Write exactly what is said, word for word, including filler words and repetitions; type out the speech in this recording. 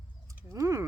Mm.